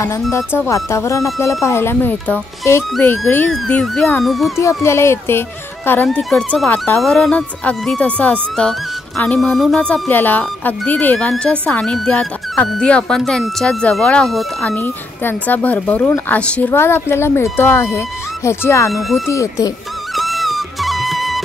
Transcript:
आनंदाचं वातावरण आपल्याला पाहायला मिळतं. एक वेगळी दिव्य अनुभूती आपल्याला येते, कारण तिकडचं वातावरणच अगदी तसं असतं आणि म्हणूनच आपल्याला अगदी देवांच्या सानिध्यात अगदी आपण त्यांच्या जवळ आहोत आणि त्यांचा भरभरून आशीर्वाद आपल्याला मिळतो आहे ह्याची अनुभूती येते.